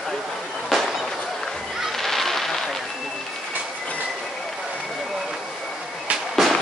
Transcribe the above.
なんかやってる。